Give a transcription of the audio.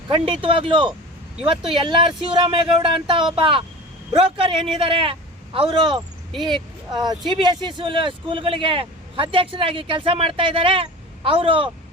ಖಂಡಿತವಾಗ್ಲೂ ಇವತ್ತು LR Shivaramegowda ಅಂತ ಒಬ್ಬ ಬ್ರೋಕರ್ ಏನಿದ್ದಾರೆ, ಅವರು ಈ CBSE ಸ್ಕೂಲ್ಗಳಿಗೆ ಅಧ್ಯಕ್ಷರಾಗಿ ಕೆಲಸ ಮಾಡ್ತಾ ಇದ್ದಾರೆ. ಅವರು.